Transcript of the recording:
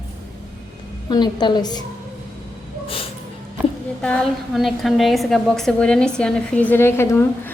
অনেক তাল হয়েছে। তাল অনেক ঠান্ডা হয়ে গেছে, বক্সে ভরে নিছি, অনেক ফ্রিজে রেখে দেবো।